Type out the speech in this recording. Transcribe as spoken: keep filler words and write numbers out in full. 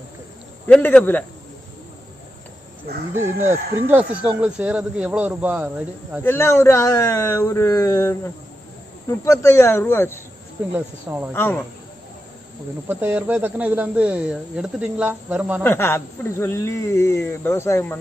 ரெண்டு கப்பில். சரி, இது இந்த ஸ்ப்ரிங்க்லர் சிஸ்டம் உங்களுக்கு செய்யறதுக்கு எவ்வளோ ரூபாய் ரெடி? எல்லாம் ஒரு ஒரு முப்பத்தையாயிரம் ரூபா ஆச்சு. ஸ்ப்ரிங்க்லர் சிஸ்டம் அவ்வளோ. ஆமாம். ஓகே, முப்பத்தாயிரம் ரூபாய் தக்கன இதில் வந்து எடுத்துட்டீங்களா வருமானம்? அப்படி சொல்லி விவசாயம் பண்ண.